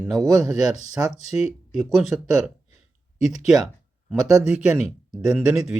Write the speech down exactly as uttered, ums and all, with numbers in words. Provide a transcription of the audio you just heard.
नव्वद हजार सातशे एकोणसत्तर इतक्या मताधिक्याने दणदणीत.